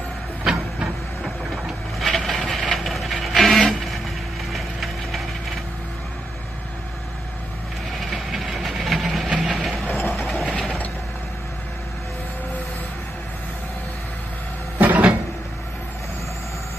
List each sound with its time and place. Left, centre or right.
0.4 s printer: centre
1.2 s printer: centre
2.7 s a sound: centre
4.5 s ratchet: centre
8.1 s train: centre
9.4 s vehicle: centre
10.1 s train: centre
14.8 s a sound: right